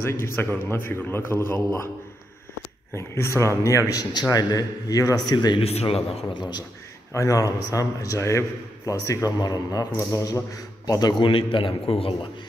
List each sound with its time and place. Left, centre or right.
0.0 s a man's voice: left
2.9 s a man's voice: left
5.3 s speech: left
7.1 s a man's voice: left
9.9 s a man's voice: left
11.1 s a man's voice: left